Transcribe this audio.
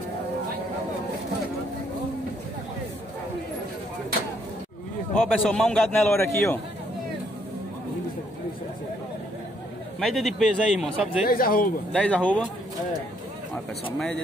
Ó, pessoal, mais um gado Nelore aqui, ó. Média de peso aí, irmão, sabe dizer? 10 arroba. 10 arroba? É. Ó, pessoal, média.